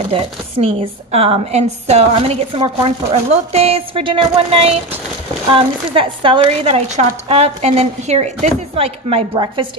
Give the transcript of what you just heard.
To sneeze. And so I'm gonna get some more corn for elotes for dinner one night. This is that celery that I chopped up. And then here, this is like my breakfast.